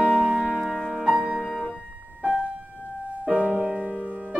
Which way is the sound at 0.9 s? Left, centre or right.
Right.